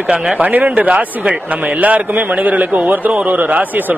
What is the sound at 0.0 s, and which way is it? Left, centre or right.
Speech, centre.